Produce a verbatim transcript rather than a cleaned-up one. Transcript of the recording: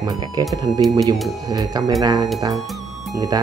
Mà các, các cái thành viên mà dùng camera người ta người ta.